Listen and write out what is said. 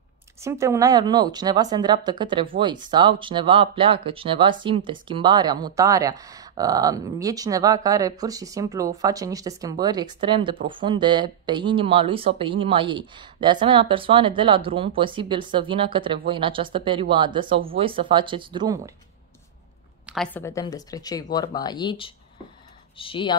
Simte un aer nou, cineva se îndreaptă către voi sau cineva pleacă, cineva simte schimbarea, mutarea. E cineva care pur și simplu face niște schimbări extrem de profunde pe inima lui sau pe inima ei. De asemenea, persoane de la drum posibil să vină către voi în această perioadă sau voi să faceți drumuri. Hai să vedem despre ce e vorba aici. Și